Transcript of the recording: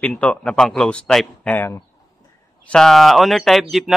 Pinto na pang close type. Ayan. Sa owner type jeep na